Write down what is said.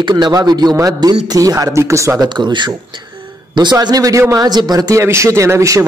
એક નવા વિડીયોમાં દિલથી હાર્દિક સ્વાગત કરું છું. દોસ્તો, આજની વિડીયોમાં જે ભરતી આવી છે તેના વિશે.